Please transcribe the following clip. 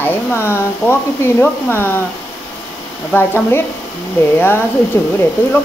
Mà có cái phi nước mà vài trăm lít để dự trữ để tưới lốp.